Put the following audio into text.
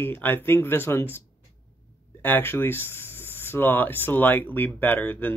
I think this one's actually slightly better than